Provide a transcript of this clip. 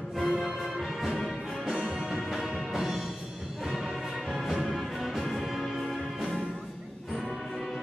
(no speech)